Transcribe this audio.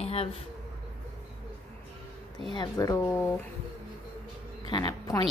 They have little kind of pointy